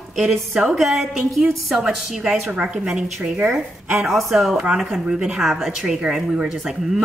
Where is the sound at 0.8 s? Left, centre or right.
Centre.